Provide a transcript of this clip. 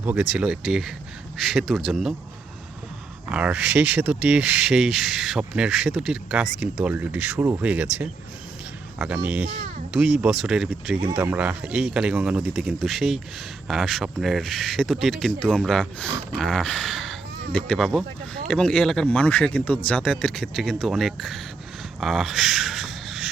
ভুগেছিল একটি সেতুর জন্য। আর সেই সেতুটি, সেই স্বপ্নের সেতুটির কাজ কিন্তু অলরেডি শুরু হয়ে গেছে। আগামী 2 বছরের ভিতরে কিন্তু আমরা এই কালীগঙ্গা নদীতে কিন্তু সেই স্বপ্নের সেতুটির কিন্তু আমরা দেখতে পাবো। এবং এই এলাকার মানুষের কিন্তু যাতায়াতের ক্ষেত্রে কিন্তু অনেক।